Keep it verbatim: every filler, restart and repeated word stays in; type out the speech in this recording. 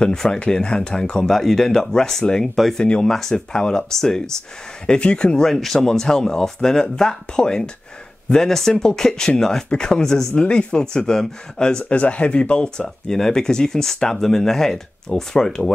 Frankly, in hand-to-hand combat. You'd end up wrestling, both in your massive powered-up suits. If you can wrench someone's helmet off, then at that point, then a simple kitchen knife becomes as lethal to them as, as a heavy bolter, you know, because you can stab them in the head or throat or whatever.